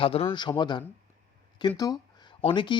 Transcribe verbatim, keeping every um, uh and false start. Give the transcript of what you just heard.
সাধারণ সমাধান, কিন্তু অনেকেই।